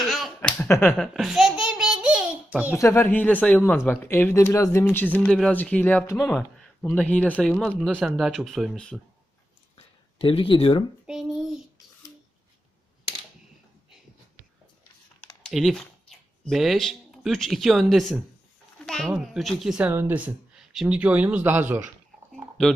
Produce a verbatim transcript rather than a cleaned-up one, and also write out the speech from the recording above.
Seni beni. Bak bu sefer hile sayılmaz. Bak evde biraz demin çizimde birazcık hile yaptım ama bunda hile sayılmaz. Bunda sen daha çok soymuşsun. Tebrik ediyorum. Beni. Elif beş, üç, iki öndesin. Tamam mı? üç iki sen öndesin. Şimdiki oyunumuz daha zor.